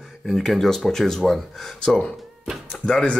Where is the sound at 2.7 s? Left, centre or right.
Left.